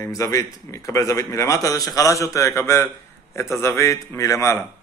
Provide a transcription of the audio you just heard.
עם זווית, יקבל זווית מלמטה, זה שחלש יותר יקבל את הזווית מלמעלה.